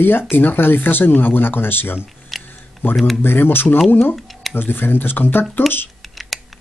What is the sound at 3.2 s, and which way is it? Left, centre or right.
Speech, left.